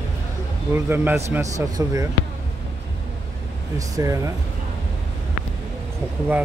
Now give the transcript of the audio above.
Burada mesmes satılıyor. İsteyene. Kokular.